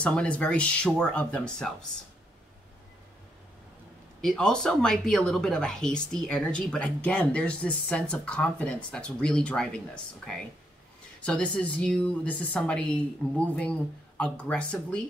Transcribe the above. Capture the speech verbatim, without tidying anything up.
Someone is very sure of themselves. It also might be a little bit of a hasty energy, but again, there's this sense of confidence that's really driving this, okay? So this is you, this is somebody moving aggressively.